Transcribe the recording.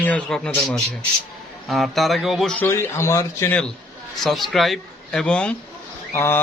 নিয়ে আসবো আপনাদের মাঝে। আর তার আগে অবশ্যই আমার চ্যানেল সাবস্ক্রাইব এবং